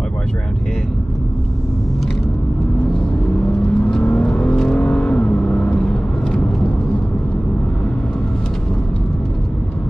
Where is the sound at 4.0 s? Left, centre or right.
Left.